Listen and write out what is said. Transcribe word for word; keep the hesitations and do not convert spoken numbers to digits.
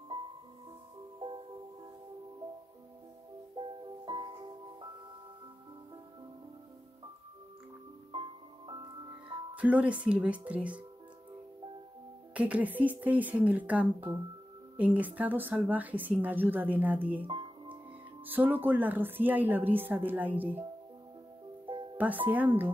Flores silvestres, que crecisteis en el campo, en estado salvaje sin ayuda de nadie, solo con la rocía y la brisa del aire, paseando.